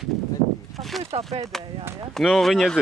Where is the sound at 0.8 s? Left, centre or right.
Centre.